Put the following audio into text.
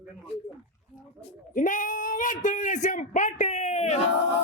Zindabad Telugu Desam party.